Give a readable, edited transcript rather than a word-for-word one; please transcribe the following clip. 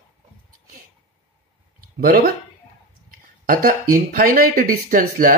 बरोबर? आता इन्फायनाईट डिस्टन्सला.